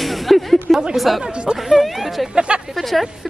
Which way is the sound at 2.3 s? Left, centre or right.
Right.